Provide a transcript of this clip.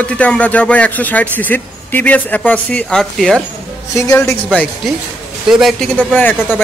পরবর্তীতে আমরা যাবো 160 সিসির TVS Apache RTR single disc বাইকটি। তো এই বাইকটি কিন্তু আপনারা একতা।